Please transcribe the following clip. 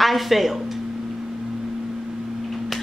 I failed.